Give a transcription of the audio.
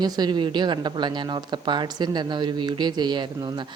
ദിവസം ഒരു വീഡിയോ കണ്ടപ്പോഴാണ് ഞാൻ ഓർത്ത പാർട്സിന്റെ എന്ന ഒരു വീഡിയോ ചെയ്യായിരുന്നു എന്ന്.